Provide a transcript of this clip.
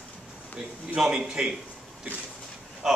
You don't mean Kate. Oh.